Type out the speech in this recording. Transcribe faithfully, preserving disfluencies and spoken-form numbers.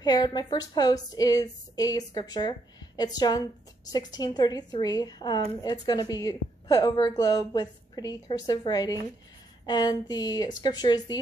Prepared. My first post is a scripture. It's John sixteen thirty-three. Um, it's gonna be put over a globe with pretty cursive writing. And the scripture is, "These